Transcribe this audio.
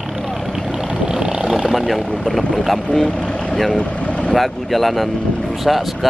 Teman-teman yang belum pernah pulang kampung, yang ragu jalanan rusak,